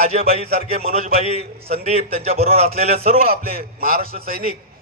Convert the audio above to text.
अजयभाई सारखे, मनोजभाई, संदीप, त्यांच्या बरोबर असलेले सर्व आपले महाराष्ट्र सैनिक.